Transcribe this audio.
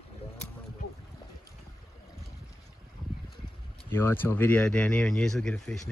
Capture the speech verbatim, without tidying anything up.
Yeah, I tell video down here and you will get a fish now.